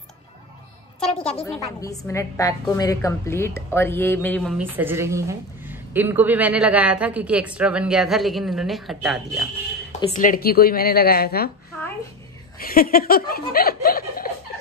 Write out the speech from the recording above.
चलो ठीक है, 20 मिनट बाद। 20 मिनट पैक को मेरे कंप्लीट, और ये मेरी मम्मी सज रही हैं। इनको भी मैंने लगाया था क्योंकि एक्स्ट्रा बन गया था, लेकिन इन्होंने हटा दिया। इस लड़की को ही मैंने लगाया था।